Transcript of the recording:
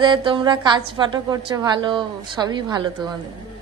তোমরা কাজ পাটও করছো ভালো, সবই ভালো তোমাদের।